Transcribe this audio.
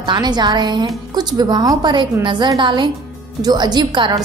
बताने जा रहे हैं। कुछ विवाहों पर एक नजर डालें जो अजीब कारण।